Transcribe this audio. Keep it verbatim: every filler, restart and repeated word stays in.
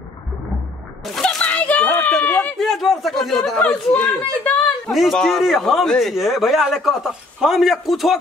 ओते जोर से कथी लए दाबै छी? मिस्त्री हम छियै भैया ले कहत हम जे कुछो।